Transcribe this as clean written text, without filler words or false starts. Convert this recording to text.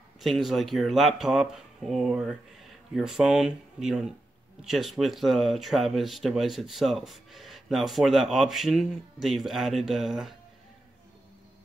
Things like your laptop or your phone, you don't, just with the Travis device itself. Now for that option, they've added a